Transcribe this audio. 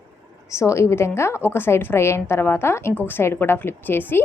So ఈ విధంగా ఒక సైడ్ ఫ్రై అయిన తర్వాత ఇంకొక సైడ్ కూడా ఫ్లిప్ చేసి.